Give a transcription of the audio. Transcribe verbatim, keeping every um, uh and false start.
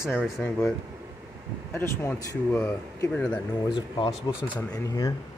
And everything, but I just want to uh, get rid of that noise if possible since I'm in here.